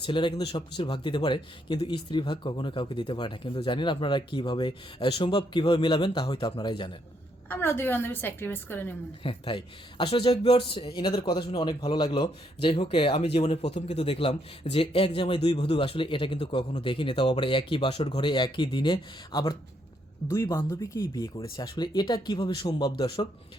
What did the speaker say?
ছেলেরা কিন্তু সব কিছুর ভাগ দিতে পারে, কিন্তু স্ত্রীর ভাগ কখনো কাউকে দিতে পারে না। কিন্তু জানি না আপনারা কিভাবে সম্ভব, কিভাবে মেলাবেন তা হয়তো আপনারাই জানেন। আমরা দুই বান্ধবী স্যাক্রিফাইস করে নেব। হ্যাঁ, তাই। আসলে যাই হোক ভিউয়ার্স, এনাদের কথা শুনে অনেক ভালো লাগলো। যাই হোক, আমি জীবনে প্রথম কিন্তু দেখলাম যে এক জামাই দুই বধূ, আসলে এটা কিন্তু কখনো দেখিনি। তাও আবার একই বাসর ঘরে একই দিনে আবার দুই বান্ধবীকেই বিয়ে করেছে। আসলে এটা কিভাবে সম্ভব দর্শক?